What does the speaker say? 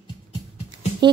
हे.